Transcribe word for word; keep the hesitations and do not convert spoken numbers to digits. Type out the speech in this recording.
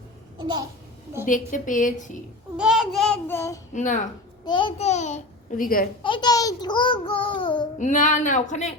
দে। দেখতে পেয়েছি। দে দে দে। না। দে দে। এদিকে আয়। এটাই গো গো। না না, ওখানে।